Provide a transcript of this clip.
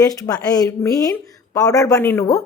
Paste এই মিহিন powder বানিয়ে নেবো।